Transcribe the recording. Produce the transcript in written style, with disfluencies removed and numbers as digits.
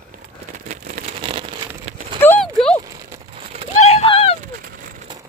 Go, go! My mom!